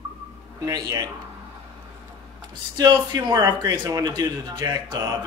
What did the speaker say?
Not yet. Still a few more upgrades I want to do to the Jackdaw.